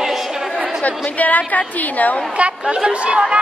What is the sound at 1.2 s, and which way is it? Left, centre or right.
A woman's voice, left.